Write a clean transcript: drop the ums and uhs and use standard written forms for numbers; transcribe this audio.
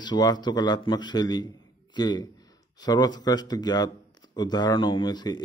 इस वास्तुकलात्मक शैली के सर्वोत्कृष्ट ज्ञात उदाहरणों में से।